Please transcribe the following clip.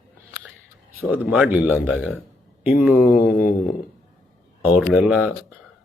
So ಅದು ಮಾಡಲಿಲ್ಲ ಅಂದಾಗ ಇನ್ನು ಅವ್ರನ್ನೆಲ್ಲ.